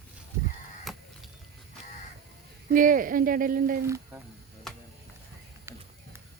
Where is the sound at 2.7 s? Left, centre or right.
Right.